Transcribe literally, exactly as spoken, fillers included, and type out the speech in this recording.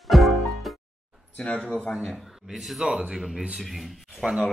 进来之后发现煤气灶的这个煤气瓶换到了。